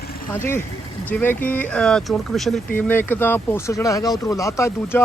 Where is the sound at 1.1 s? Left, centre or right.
Centre.